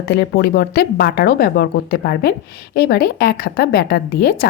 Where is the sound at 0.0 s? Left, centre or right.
Left.